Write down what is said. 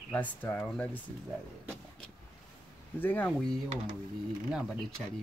Rasta ondabisizza leero. Nze nga nguyiyewo omubiri nga mbadde kyali.